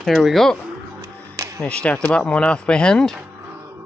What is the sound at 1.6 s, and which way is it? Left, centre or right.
Speech, centre.